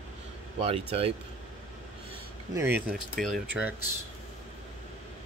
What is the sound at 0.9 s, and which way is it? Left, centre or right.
Speech, right.